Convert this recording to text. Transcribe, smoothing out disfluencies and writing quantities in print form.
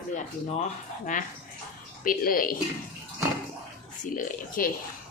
เดือดอยู่เนาะนะ ปิดเลย สิเลย โอเค